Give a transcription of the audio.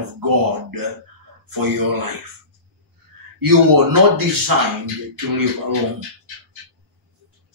Of God for your life. You were not designed to live alone.